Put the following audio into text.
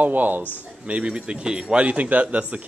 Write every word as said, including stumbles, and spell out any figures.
Walls, maybe the key. Why do you think that that's the key?